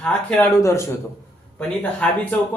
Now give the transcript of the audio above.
हा खेळाडू दर्शवतो, पण इथं हा बी चौकोन.